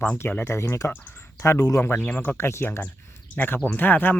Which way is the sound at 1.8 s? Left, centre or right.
Left.